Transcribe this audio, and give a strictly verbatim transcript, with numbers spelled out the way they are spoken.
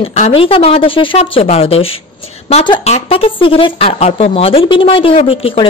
America মহাদেশের সবচেয়ে বড় দেশ। মাত্র এক প্যাকেট সিগারেট আর অল্প মদের বিনিময়ে দেহ বিক্রি করে।